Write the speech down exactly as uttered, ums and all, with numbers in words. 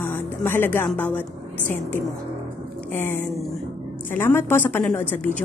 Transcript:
Mahalaga ang bawat sentimo. And salamat po sa panonood sa video.